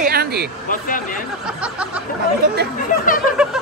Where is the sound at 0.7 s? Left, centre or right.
Left.